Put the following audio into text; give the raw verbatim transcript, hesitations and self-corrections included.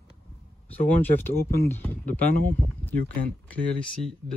So once you have to open the panel, you can clearly see the